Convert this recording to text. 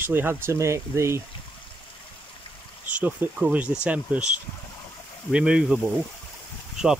Actually had to make the stuff that covers the Tempest removable, so I